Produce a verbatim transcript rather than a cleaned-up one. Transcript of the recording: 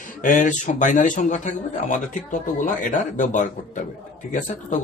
এর বাইনারি সংখ্যা থাকবে, আমাদের ঠিক ততগুলা এডার ব্যবহার করতে হবে, ঠিক আছে? তত।